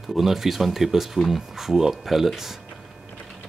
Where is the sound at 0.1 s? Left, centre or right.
Centre.